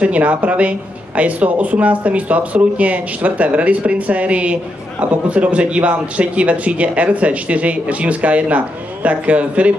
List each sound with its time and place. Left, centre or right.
0.0 s a man's voice: right